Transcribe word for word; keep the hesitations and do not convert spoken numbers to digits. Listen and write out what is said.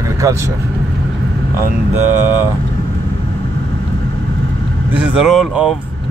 Agriculture. And uh, this is the role of.